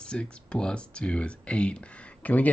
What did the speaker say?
6 plus 2 is 8. Can we get